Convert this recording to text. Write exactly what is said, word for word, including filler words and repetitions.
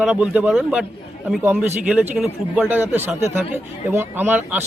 বলতে পারবেন, বাট আমি কম বেশি খেলেছি, কিন্তু ফুটবলটা যাতে সাথে থাকে এবং আমার আশা।